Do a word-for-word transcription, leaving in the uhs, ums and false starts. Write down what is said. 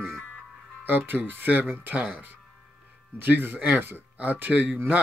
Me up to seven times. Jesus answered, I tell you not.